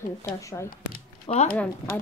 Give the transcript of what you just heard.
First try. What? I